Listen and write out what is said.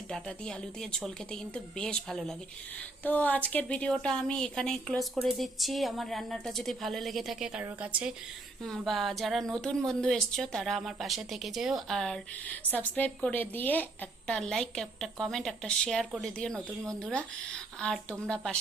ডাঁটা দিয়ে আলু দিয়ে ঝোল খেতে কিন্তু বেশ ভালো লাগে। তো আজকের ভিডিওটা আমি এখানেই ক্লোজ করে দিচ্ছি। আমার রান্নাটা যদি ভালো লেগে থাকে কারোর কাছে, বা যারা নতুন বন্ধু এসছো তারা আমার পাশে থেকে যেও, আর সাবস্ক্রাইব করে দিয়ে একটা লাইক, একটা কমেন্ট, একটা শেয়ার করে দিও নতুন বন্ধুরা। আর তোমরা পাশে।